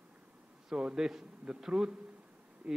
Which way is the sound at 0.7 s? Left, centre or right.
Centre.